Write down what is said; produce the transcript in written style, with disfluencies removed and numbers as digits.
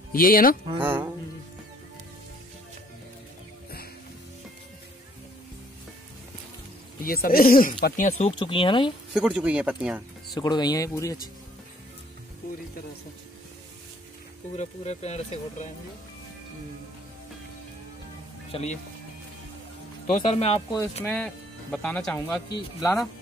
यही है ना? हाँ। ये सब पत्तियां सूख चुकी हैं ना, ये सिकुड़ चुकी हैं पत्तियां, सिकुड़ गई हैं पूरी अच्छी पूरी तरह से, पूरा पूरे पेड़ से घुट रहे हैं। चलिए तो सर मैं आपको इसमें बताना चाहूंगा कि लाना।